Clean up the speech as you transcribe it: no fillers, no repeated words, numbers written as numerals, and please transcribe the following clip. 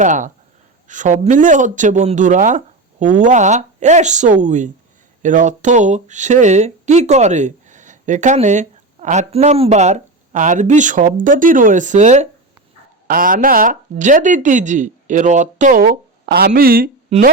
সব মিলিয়ে হচ্ছে বন্ধুরা হুয়া এস সৌই, এর অর্থ সে কি করে। এখানে 8 নাম্বার আরবি শব্দটি রয়েছে আনা জেদিতিজি, এর অর্থ আমি।